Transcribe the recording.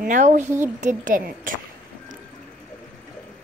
No, he didn't.